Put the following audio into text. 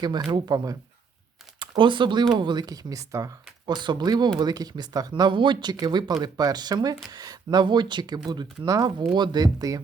Групами. Особливо в великих містах. Особливо в великих містах. Наводчики випали першими. Наводчики будуть наводити.